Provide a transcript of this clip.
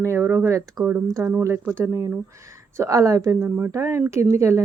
ఎవరో ఒకరు ఎత్తుకోవడం, తను లేకపోతే నేను. సో అలా అయిపోయిందనమాట. అండ్ కిందికి వెళ్ళాను.